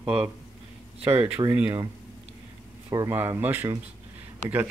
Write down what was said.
Well, sorry, terrarium for my mushrooms. I got